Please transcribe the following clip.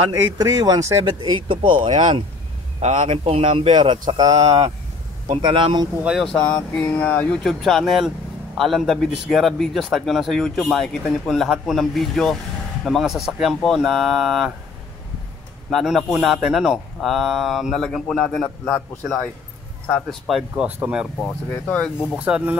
183-1782 po. Ayan ang aking pong number. At saka punta lamang po kayo sa aking YouTube channel, Allan David Esguerra Videos. Type nyo lang sa YouTube, makikita nyo po lahat po ng video ng mga sasakyan po na ano na po natin, ano, nalagyan po natin at lahat po sila ay satisfied customer po. Sige, ito bubuksan na.